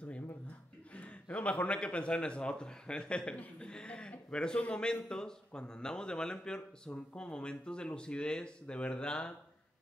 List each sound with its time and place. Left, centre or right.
0.9 s a man's voice: left